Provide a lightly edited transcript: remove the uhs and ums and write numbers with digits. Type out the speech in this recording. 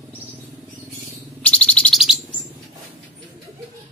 (no speech)